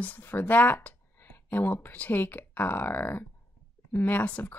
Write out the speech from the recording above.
For that, and we'll take our mass of